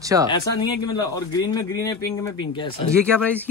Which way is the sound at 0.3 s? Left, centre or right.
Centre.